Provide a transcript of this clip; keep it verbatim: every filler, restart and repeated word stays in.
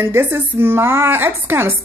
And this is my, I just kind of